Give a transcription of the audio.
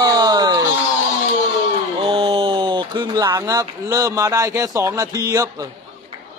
ย โอ้ครึ่งหลังครับเริ่มมาได้แค่2 นาทีครับ